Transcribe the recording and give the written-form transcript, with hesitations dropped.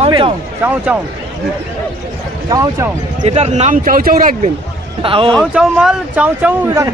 চাউ চাউ চাউ চাউ চাউ। এটার নাম চাউ চাউ রাখবেন? চাউ চাউ মাল চাউ চাউ।